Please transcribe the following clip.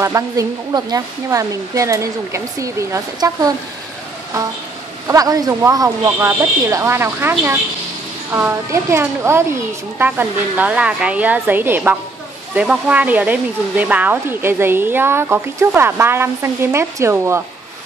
Là băng dính cũng được nha. Nhưng mà mình khuyên là nên dùng kẽm xi vì nó sẽ chắc hơn. Các bạn có thể dùng hoa hồng hoặc là bất kỳ loại hoa nào khác nha. Tiếp theo nữa thì chúng ta cần đến đó là cái giấy để bọc. Giấy bọc hoa thì ở đây mình dùng giấy báo, thì cái giấy có kích thước là 35 cm, chiều.